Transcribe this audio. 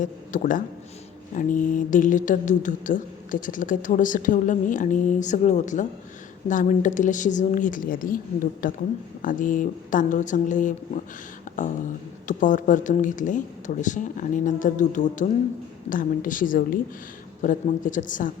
तुकडा आणि 1.5 लिटर दूध होतं, त्याच्यातलं काही थोडंसं ठेवलं मी आणि सगळं ओतलं. 10 मिनटं तिला शिजवून घेतली आधी दूध टाकून. आधी तांदूळ चांगले तुपावर परतून घेतले थोडेसे आणि नंतर दूध ओतून 10 मिनटं शिजवली. परत मग त्याच्यात साखर.